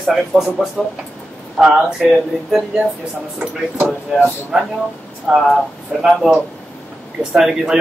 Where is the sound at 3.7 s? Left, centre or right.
Right.